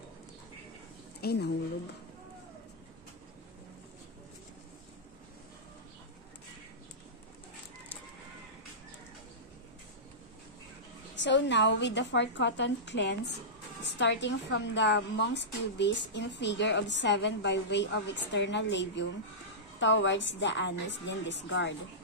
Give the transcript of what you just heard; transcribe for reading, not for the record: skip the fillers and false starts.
Ay, nahulog. So now, with the four cotton cleanse, starting from the mons pubis in figure of 7 by way of external labium towards the anus, then discard.